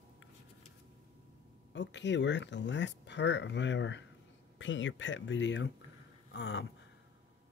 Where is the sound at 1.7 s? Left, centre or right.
Left.